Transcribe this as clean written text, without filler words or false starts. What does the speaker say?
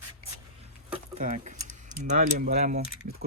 Так, далі беремо, відкручуємо.